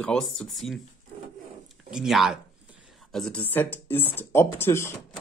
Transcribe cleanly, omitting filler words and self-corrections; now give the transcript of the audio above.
Rauszuziehen. Genial. Also das Set ist optisch.